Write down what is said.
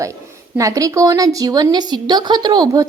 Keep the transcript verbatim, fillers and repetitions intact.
નાગરિકોના જીવનને સીધો ખતરો ઊભો.